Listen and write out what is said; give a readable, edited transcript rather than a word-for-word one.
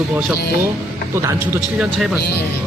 보셨고 또 난초도 7년차 해봤어요.